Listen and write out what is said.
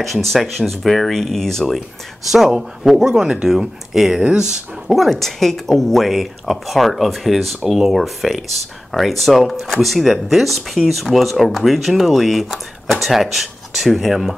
In sections very easily. So what we're going to do is we're going to take away a part of his lower face. All right, so we see that this piece was originally attached to him.